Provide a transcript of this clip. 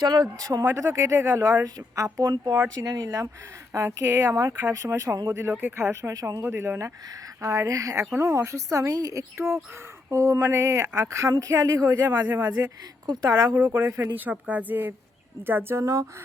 চলো, সময়টা তো কেটে গেল, আর আপন পর চিনে নিলাম কে আমার খারাপ সময় সঙ্গ দিল, কে খারাপ সময় সঙ্গ দিল না। আর এখনও অসুস্থ আমি, একটু মানে খামখেয়ালি হয়ে যায় মাঝে মাঝে, খুব তাড়াহুড়ো করে ফেলি সব কাজে, যার জন্য।